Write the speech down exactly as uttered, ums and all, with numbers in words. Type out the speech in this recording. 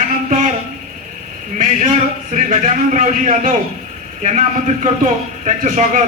त्यानंतर मेजर श्री गजानन रावजी यादव यांना आमंत्रित करतो, त्यांचे स्वागत.